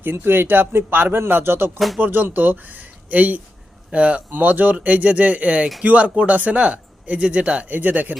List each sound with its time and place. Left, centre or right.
0.0 s speech: right
4.3 s speech: right